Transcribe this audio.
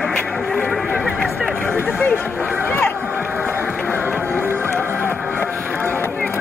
Steps to the feet. Yeah.